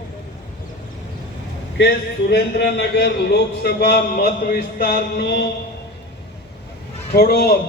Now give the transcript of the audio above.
કે સુરેન્દ્રનગર લોકસભા મત વિસ્તારનો થોડો.